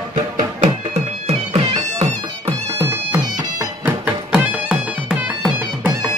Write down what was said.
(no speech)